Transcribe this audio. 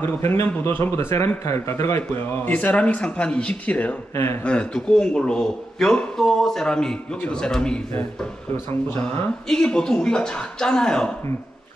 그리고 벽면부도 전부 다 세라믹 타일 다 들어가 있고요. 이 세라믹 상판이 20T래요. 네. 네, 두꺼운 걸로 벽도 세라믹, 여기도 세라믹이고. 네. 그리고 상부장. 이게 보통 우리가 작잖아요.